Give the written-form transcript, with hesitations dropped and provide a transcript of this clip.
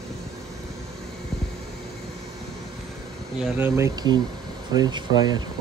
We are now making French fry at home.